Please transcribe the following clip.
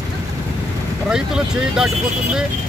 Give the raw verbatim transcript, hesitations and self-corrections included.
రైతుల చేయి దాటిపోతుంది.